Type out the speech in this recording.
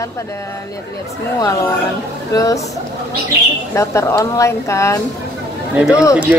Pada lihat-lihat semua lowongan, terus daftar online kan. Itu video.